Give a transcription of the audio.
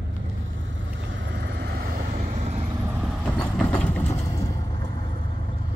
(no speech)